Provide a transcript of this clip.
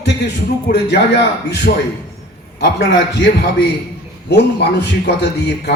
থেকে শুরু করে যা যা বিষয়ে আপনারা যেভাবে মন মানসিকতা দিয়ে।